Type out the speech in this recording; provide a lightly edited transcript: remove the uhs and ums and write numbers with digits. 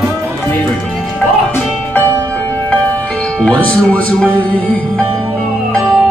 Once was away.